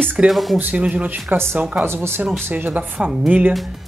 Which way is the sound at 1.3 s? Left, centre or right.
Right.